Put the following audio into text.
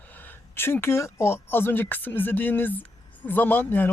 Çünkü o az önce kısım izlediğiniz zaman yani.